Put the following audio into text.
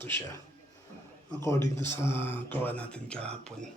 Ito siya. According to sa gawa natin kahapon.